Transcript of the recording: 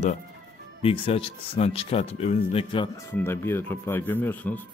bilgisayar çıktısından çıkartıp evinizin etrafında bir yere toprağa gömüyorsunuz.